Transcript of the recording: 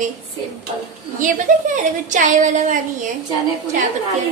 Simple. ये पता क्या है, देखो चाय वाला पानी है, चने चाय पत्ती।